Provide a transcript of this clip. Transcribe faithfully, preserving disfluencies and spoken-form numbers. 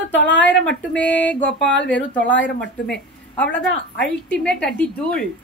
தொள்ளாயிரம் மட்டுமே கோபால், வெறும் தொள்ளாயிரம் மட்டுமே. அவ்வளோதான், அல்டிமேட் அடி தூள்.